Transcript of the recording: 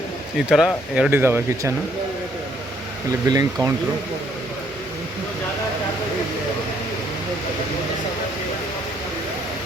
ಈ ಥರ ಎರಡಿದ್ದಾವೆ ಕಿಚನ್ನು. ಇಲ್ಲಿ ಬಿಲ್ಲಿಂಗ್ ಕೌಂಟ್ರು.